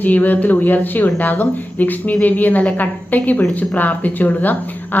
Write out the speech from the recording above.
ജീവിതത്തിൽ ഉയർച്ചയുണ്ടാകും. ലക്ഷ്മി ദേവിയെ നല്ല കട്ടയ്ക്ക് പിടിച്ച് പ്രാർത്ഥിച്ചോളുക.